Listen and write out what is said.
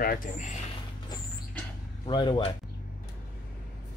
Right away.